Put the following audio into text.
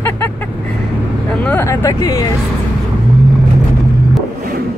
Ну, а так и есть.